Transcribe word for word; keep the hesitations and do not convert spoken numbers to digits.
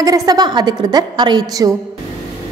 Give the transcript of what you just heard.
നഗരസഭ അധികൃതർ അറിയിച്ചു.